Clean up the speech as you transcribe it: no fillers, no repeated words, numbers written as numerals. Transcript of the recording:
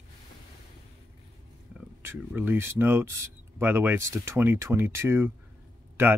To release notes. By the way, it's the 2022.8.